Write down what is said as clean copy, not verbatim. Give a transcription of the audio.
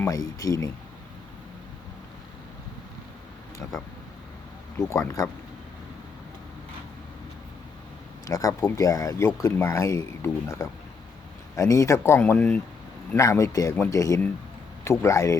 ใหม่อีกทีหนึ่ง นะครับ ดูก่อนครับ นะครับ ผมจะยกขึ้นมาให้ดูนะครับ อันนี้ถ้ากล้องมันหน้าไม่แตกมันจะเห็นทุกลายเลย